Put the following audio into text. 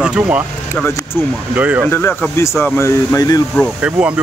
Jituma. Anajituma. Ndio hiyo. Endelea kabisa, my little bro. Hebu waambie.